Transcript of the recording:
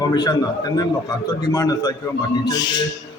Information ना. तेन्ना लोकांचो डिमांड आसा किंवा बाकीचे जे.